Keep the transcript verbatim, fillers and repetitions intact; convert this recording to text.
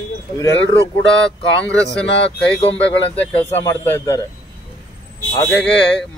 ಇವರೆಲ್ಲರೂ ಕೂಡ ಕಾಂಗ್ರೆಸ್ಸಿನ ಕೈಗೊಂಬೆಗಳಂತೆ ಕೆಲಸ ಮಾಡ್ತಾ ಇದ್ದಾರೆ. ಹಾಗಾಗಿ.